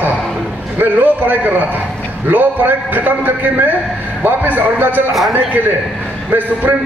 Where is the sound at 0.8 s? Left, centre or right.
Right.